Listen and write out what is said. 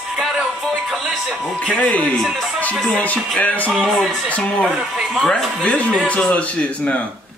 Gotta avoid collision. Okay, she adding some more graphic visual to her shits now.